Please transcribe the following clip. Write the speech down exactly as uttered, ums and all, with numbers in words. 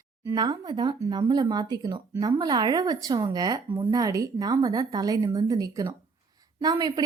நாம தான் நம்மளை மாத்திக்கணும். நம்மளை அழ வச்சவங்க முன்னாடி நாம தான் தலை நிமிர்ந்து நிக்கணும். நாம இப்படி.